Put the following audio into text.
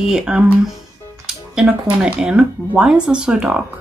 The inner corner in. Why is this so dark?